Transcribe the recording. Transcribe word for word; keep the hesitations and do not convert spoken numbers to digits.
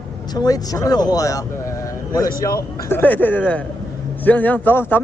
成为抢手货呀。对，热销。对对对对，行行，走，咱们。